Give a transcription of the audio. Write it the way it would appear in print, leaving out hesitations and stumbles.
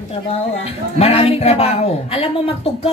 Trabaho ah. Maraming trabaho. Alam mo, magtugkaw.